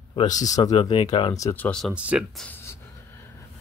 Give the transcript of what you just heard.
Vè 631 47 67.